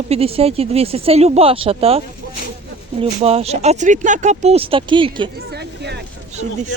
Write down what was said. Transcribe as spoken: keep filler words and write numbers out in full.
п'ятдесят і двісті. Це Любаша, так? Любаша. А цвітна капуста кільки? шістдесят п'ять. шістдесят.